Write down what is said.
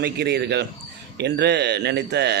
அமைக்கிறீர்கள் என்று நினைத்த.